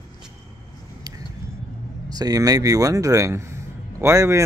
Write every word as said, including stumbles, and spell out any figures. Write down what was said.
So you may be wondering, why are we